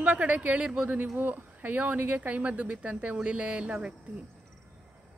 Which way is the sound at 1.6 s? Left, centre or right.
Right.